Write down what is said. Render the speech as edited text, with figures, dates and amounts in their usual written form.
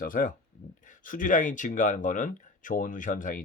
있어서요. 수주량이 증가하는 거는 좋은 현상이.